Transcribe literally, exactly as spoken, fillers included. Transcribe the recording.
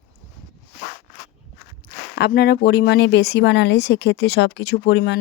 আপনারা পরিমাণে বেশি বানালে সেক্ষেত্রে সব কিছু পরিমাণ।